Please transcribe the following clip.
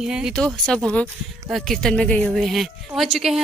है तो सब वहाँ कीर्तन में गए हुए हैं। पहुँच चुके हैं।